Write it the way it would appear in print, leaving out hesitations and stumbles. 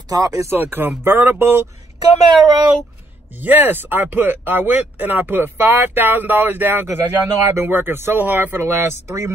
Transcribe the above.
Top, it's a convertible Camaro. Yes, I went and I put $5,000 down because, as y'all know, I've been working so hard for the last 3